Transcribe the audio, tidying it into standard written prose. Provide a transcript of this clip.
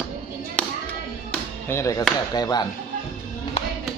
เฮ็ดจั่งใดก็แซ่บไก่บ้าน